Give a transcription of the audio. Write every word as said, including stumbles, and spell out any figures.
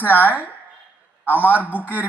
আয় আমার বুকের।